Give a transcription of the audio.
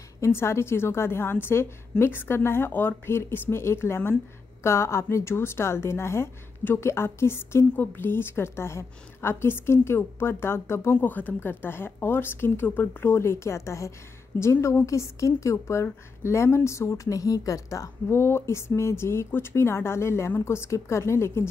इन सारी चीज़ों का ध्यान से मिक्स करना है और फिर इसमें एक लेमन का आपने जूस डाल देना है जो कि आपकी स्किन को ब्लीच करता है, आपकी स्किन के ऊपर दाग धब्बों को ख़त्म करता है और स्किन के ऊपर ग्लो लेके आता है। जिन लोगों की स्किन के ऊपर लेमन सूट नहीं करता वो इसमें जी कुछ भी ना डालें, लेमन को स्किप कर लें, लेकिन।